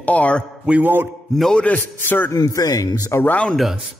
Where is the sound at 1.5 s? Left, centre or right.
Left.